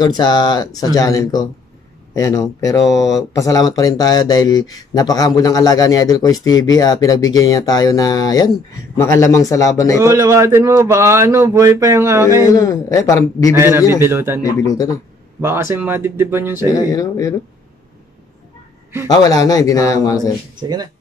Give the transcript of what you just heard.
Sa channel ko. Ayan o. Pero pasalamat pa rin tayo dahil napakahambol ng alaga ni Idol Kois TV at pinagbigyan niya tayo na yan, makalamang sa laban na ito. Oo, lawatin mo. Baka ano, buhay pa yung akin. Ayan, eh, parang bibilutan Ayan na, bibilutan na. Bibilutan na. Baka kasi madibdiban yun sa'yo. Ayan, ayan, ayan. Ah, wala na. Hindi na umano sa'yo. Sige na.